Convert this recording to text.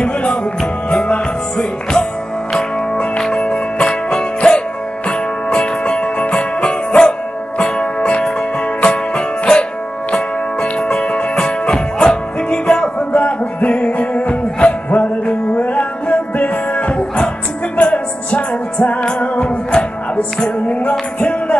You belong with me, you're my sweet. Hey! Ho! Hey! Ho! Think your girlfriend I've been. What I do where I've been. Took a bus in Chinatown. I was standing on the canal.